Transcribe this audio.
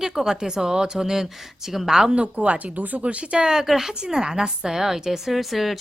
것 같아서 저는 지금 마음 놓고 아직 노숙을 시작을 하지는 않았어요. 이제 슬슬.